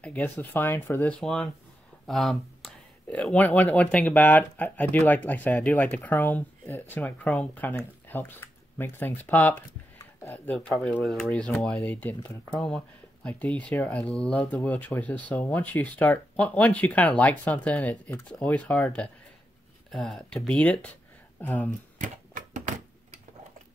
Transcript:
I guess it's fine for this one. One thing about I do like I say, I do like the chrome. It seems like chrome kind of helps make things pop. There probably was a reason why they didn't put a chrome on. Like these here, I love the wheel choices. So once you start, once you kind of like something, it's always hard to beat it.